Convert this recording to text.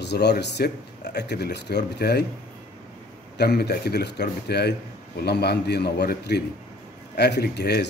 زرار ال set، أأكد الاختيار بتاعي. تم تأكيد الاختيار بتاعي واللمبة عندي نورت ready. اقفل الجهاز.